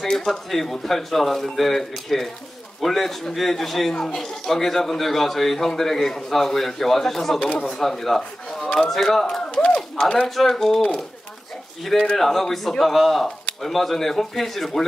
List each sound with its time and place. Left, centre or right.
0.2 s a man's voice: centre
7.3 s speech: left
7.8 s a man's voice: centre
9.5 s a sound: left
10.1 s a man's voice: centre
11.8 s a man's voice: centre